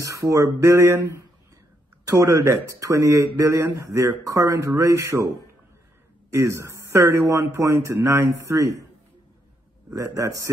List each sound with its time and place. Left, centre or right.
0.0 s a sound: right
0.6 s speech: right
6.3 s speech: right
9.9 s a man's voice: right